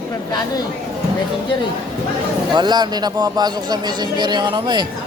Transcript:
Ano eh, messenger eh. Wala, hindi na pumapasok sa messenger yung ano mo eh.